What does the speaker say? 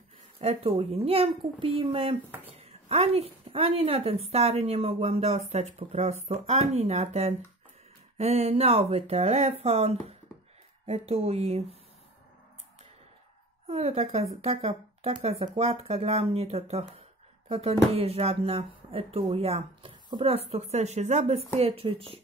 Etui nie kupimy. Ani na ten stary nie mogłam dostać po prostu, ani na ten nowy telefon etui. Ale taka zakładka dla mnie to nie jest żadna etuja. Po prostu chcę się zabezpieczyć.